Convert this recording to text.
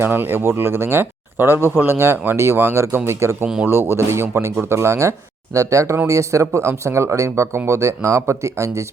Channel எபோட்டில் இருக்குதுங்க. தொடர்பு கொள்ளுங்கள். வண்டியை வாங்குறதுக்கும் விற்கிறதுக்கும் முழு உதவியும் பண்ணி கொடுத்துடலாங்க. இந்த டிராக்டரினுடைய சிறப்பு அம்சங்கள் அப்படின்னு பார்க்கும்போது 45.